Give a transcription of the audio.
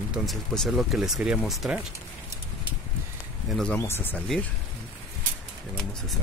Entonces, pues es lo que les quería mostrar. Ya nos vamos a salir. Ya vamos a salir.